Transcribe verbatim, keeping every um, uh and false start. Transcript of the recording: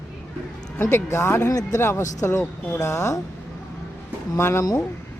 అంటే గాఢ నిద్ర అవస్థలో కూడా మనము.